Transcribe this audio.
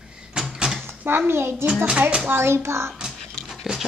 Mommy, I did the heart lollipop. Good job.